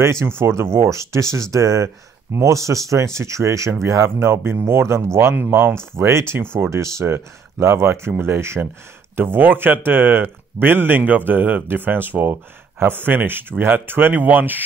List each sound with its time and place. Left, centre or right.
0.0 s speech: right
3.8 s speech: right
5.9 s speech: right
6.3 s speech: right
6.7 s speech: right
7.5 s speech: right
9.1 s speech: right